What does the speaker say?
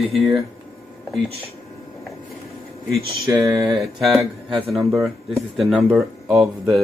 Here, each tag has a number. This is the number of the